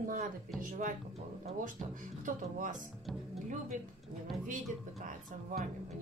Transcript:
Надо переживать по поводу того, что кто-то вас не любит, ненавидит, пытается вами манипулировать.